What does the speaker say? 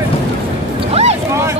Ay!